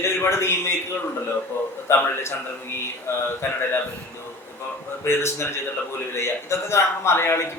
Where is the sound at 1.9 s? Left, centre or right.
Left.